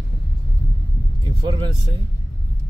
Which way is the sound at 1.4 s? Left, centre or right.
Centre.